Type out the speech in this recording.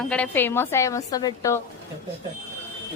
Famous आहे, मस्त भेटतो.